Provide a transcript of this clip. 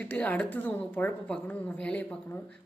அடுத்தது உங்கள் பொழப்பை பார்க்கணும், உங்கள் வேலையை பார்க்கணும்.